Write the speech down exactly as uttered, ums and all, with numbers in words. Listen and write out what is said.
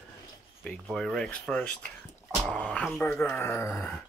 Big boy Rex first. Oh, hamburger.